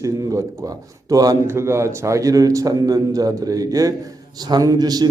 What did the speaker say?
것과 또한 그가 자기를 찾는 자들에게 상 주신.